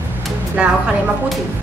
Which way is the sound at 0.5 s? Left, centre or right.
Centre.